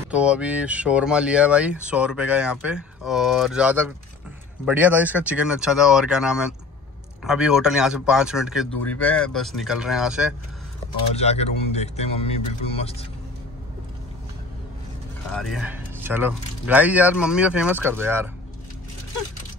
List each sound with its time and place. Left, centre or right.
0.1 s speech: centre
11.1 s speech: centre
15.3 s speech: centre